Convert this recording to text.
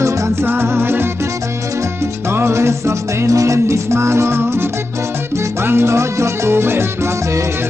Alcanzar. Todo eso tenía en mis manos cuando yo tuve el placer.